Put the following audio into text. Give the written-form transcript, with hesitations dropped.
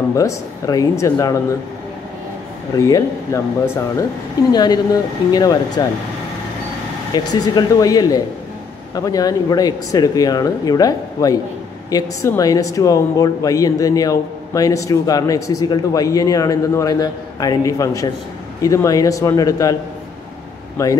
Numbers. Range എന്താണെന്ന്? Real numbers ആണ്. ഇനി ഞാനിതൊന്ന് ഇങ്ങനെ വരച്ചാൽ x is equal to y അല്ലേ? അപ്പോൾ ഞാൻ ഇവിടെ എക്സ് എടുക്കുകയാണ്, ഇവിടെ Y. X -2 ആവുമ്പോൾ വൈ എന്ത് തന്നെയാവും? -2. കാരണം x is equal to y തന്നെയാണ് എന്തെന്ന് പറയുന്നത്? Identity function. ഇത് -1 എടുത്താൽ.